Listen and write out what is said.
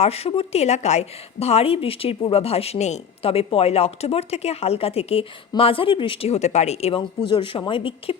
পার্শ্ববর্তী এলাকায় ভারী বৃষ্টির পূর্বাভাস নেই। তবে 1 অক্টোবর থেকে হালকা থেকে মাঝারি বৃষ্টি হতে পারে এবং পুজোর সময় বিক্ষিপ্ত।